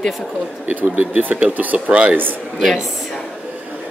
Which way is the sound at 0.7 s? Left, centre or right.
Right.